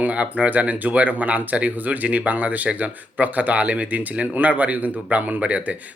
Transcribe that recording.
আপনারা জানেন জুবাইর রহমান আনসারী হুজুর, যিনি বাংলাদেশে একজন প্রখ্যাত আলেমে দিন ছিলেন, ওনার বাড়িও কিন্তু ব্রাহ্মণবাড়িয়াতে।